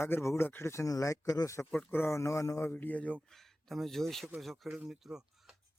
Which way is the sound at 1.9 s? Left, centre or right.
Left.